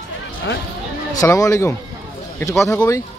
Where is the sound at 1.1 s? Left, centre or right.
Centre.